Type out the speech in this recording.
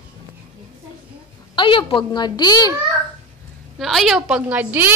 Ayaw pagngadi. Na ayaw pagngadi.